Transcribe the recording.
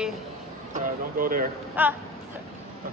Don't go there. Ah.